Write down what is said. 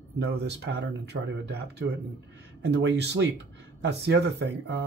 know this pattern and try to adapt to it. And the way you sleep, that's the other thing.